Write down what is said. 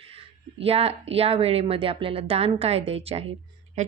या वेळेमध्ये आपल्याला दान काय द्यायचे आहे?